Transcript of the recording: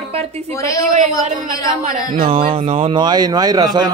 Participativo y ayudar en la cámara. No, no, no hay razón.